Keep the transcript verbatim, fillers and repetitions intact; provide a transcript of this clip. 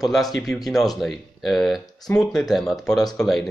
Podlaskiej piłki nożnej. Smutny temat po raz kolejny.